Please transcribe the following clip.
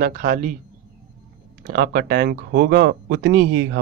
खाली आपका टैंक होगा उतनी ही।